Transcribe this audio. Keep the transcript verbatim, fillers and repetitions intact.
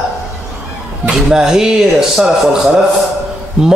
Jamahir al-Salaf wal-Khalaf.